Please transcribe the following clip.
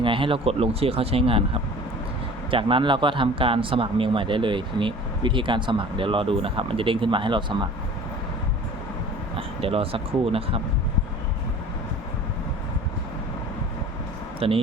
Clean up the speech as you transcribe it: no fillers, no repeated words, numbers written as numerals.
ไงให้เรากดลงชื่อเข้าใช้งานครับ จากนั้นเราก็ทำการสมัครเมลใหม่ได้เลย ทีนี้วิธีการสมัครเดี๋ยวรอดูนะครับ มันจะเด้งขึ้นมาให้เราสมัคร เดี๋ยวรอสักครู่นะครับ ตอนนี้